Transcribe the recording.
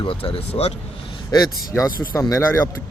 Bataryası var. Evet Yasin Ustam, neler yaptık?